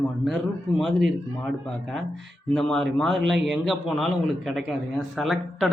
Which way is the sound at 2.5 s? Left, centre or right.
Centre.